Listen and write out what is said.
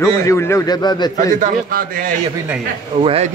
اللي ولاو دابا هذه دار القاضي، ها هي فين هي؟ وهذه.